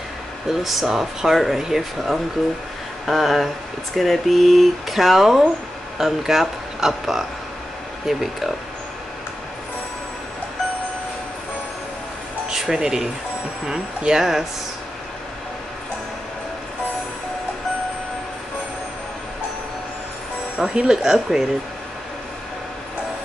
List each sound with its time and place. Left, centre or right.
0.5 s speech: centre
12.4 s speech: centre
20.5 s speech: right